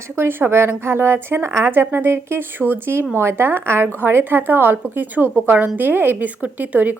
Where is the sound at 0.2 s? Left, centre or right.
Right.